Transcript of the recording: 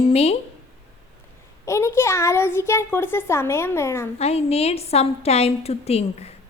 Me? എനിക്ക് ആലോചിക്കാൻ കുറച്ച് സമയം വേണം. I need some time to think.